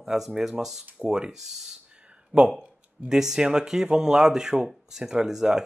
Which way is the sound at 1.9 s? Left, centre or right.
Centre.